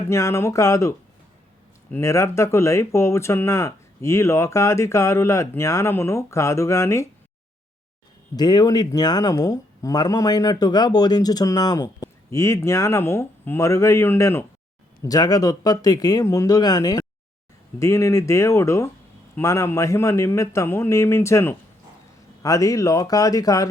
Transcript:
జ్ఞానము కాదు. నిరర్ధకులై పోవుచున్న ఈ లోకాధికారుల జ్ఞానమును కాదుగాని దేవుని జ్ఞానము మర్మమైనట్టుగా బోధించుచున్నాము. ఈ జ్ఞానము మరుగైయుండెను. జగదుత్పత్తికి ముందుగానే దీనిని దేవుడు మన మహిమ నిమిత్తము నియమించెను. అది లోకాధికారుల.